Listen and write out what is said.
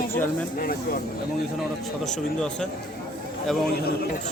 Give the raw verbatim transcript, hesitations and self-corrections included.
Chairman এবং এখানে অনেক সদস্যবৃন্দ আছে এবং এখানে খুব।